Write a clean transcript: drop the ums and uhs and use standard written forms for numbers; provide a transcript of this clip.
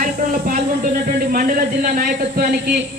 కార్యక్రమంలో పాల్గొంటున్నటువంటి మండల జిల్లా నాయకత్వానికి.